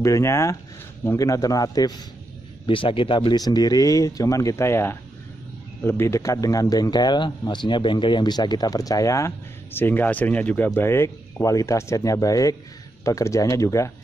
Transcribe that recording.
Mobilnya mungkin alternatif bisa kita beli sendiri, cuman kita ya lebih dekat dengan bengkel, maksudnya bengkel yang bisa kita percaya, sehingga hasilnya juga baik, kualitas catnya baik, pekerjaannya juga.